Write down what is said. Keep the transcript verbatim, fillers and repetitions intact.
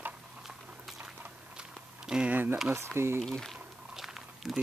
And that must be the